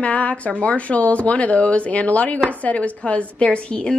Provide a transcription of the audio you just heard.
Max or Marshalls, one of those, and a lot of you guys said it was because there's heat in